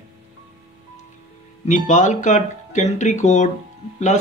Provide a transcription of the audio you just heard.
Nepal का country code